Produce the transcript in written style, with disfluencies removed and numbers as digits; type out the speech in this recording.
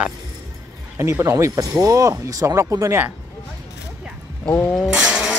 อันนี้เป็นออกมาอีกปะโถอีกสองล็อกพุ่นตัวเนี่ย โอ้